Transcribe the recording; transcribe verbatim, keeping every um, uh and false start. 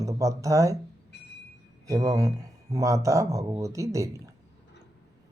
বন্দ্যোপাধ্যায় এবং মাতা ভগবতী দেবী।